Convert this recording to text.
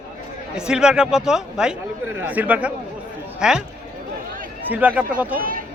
Silver cup কত ভাই? Silver cup, হ্যাঁ, সিলভার কাপটা কত?